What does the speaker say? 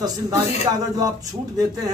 तहसीलदारी का अगर जो आप छूट देते हैं।